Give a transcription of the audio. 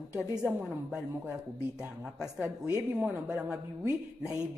Moto abi eza mwana mobali moko ya kobeta yanga. Pasteur, oyebi mwana mobali yanga? Abi oui, nayebi.